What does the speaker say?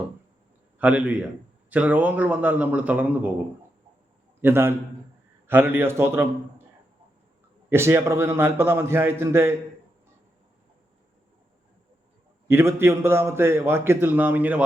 Hallelujah. ചില രോഗങ്ങൾ വന്നാൽ നമ്മൾ തളർന്നു പോകും. എന്നാൽ ഹല്ലേലൂയ, സ്തോത്രം, യെശയ്യാ പ്രവചനം 40-ാം അധ്യായത്തിന്റെ 29-ാമത്തെ വാക്യത്തിൽ നാം ഇങ്ങനെ